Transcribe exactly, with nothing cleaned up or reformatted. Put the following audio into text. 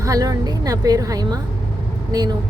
Hello అండి, నా పేరు హైమా. నేను.